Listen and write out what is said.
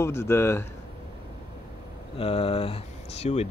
The sewage.